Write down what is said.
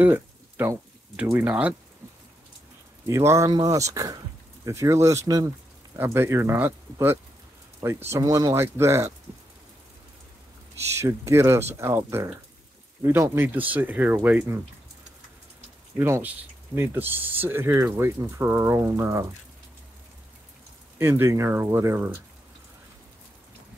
It. Don't, do we not? Elon Musk, if you're listening, I bet you're not, but like someone like that should get us out there. We don't need to sit here waiting. We don't need to sit here waiting for our own ending or whatever.